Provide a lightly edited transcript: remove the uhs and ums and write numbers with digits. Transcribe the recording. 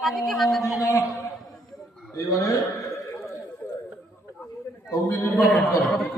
এবারে অগ্নি নির্বাপন করো।